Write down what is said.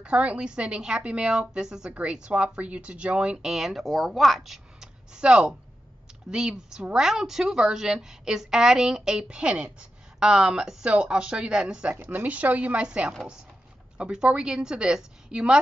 Currently sending Happy Mail. This is a great swap for you to join and or watch. So the round two version is adding a pennant. So I'll show you that in a second. Let me show you my samples. Oh, before we get into this, you must